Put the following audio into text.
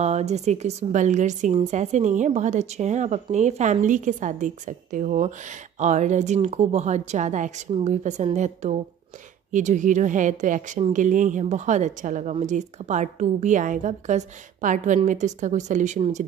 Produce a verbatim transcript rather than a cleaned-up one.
जैसे कि उसमें वल्गर सीन्स ऐसे नहीं है, बहुत अच्छे हैं। आप अपने फैमिली के साथ देख सकते हो। और जिनको बहुत ज़्यादा एक्शन मूवी पसंद है तो ये जो हीरो है तो एक्शन के लिए ही है। बहुत अच्छा लगा मुझे। इसका पार्ट टू भी आएगा, because part one में तो इसका कोई सोल्यूशन मुझे।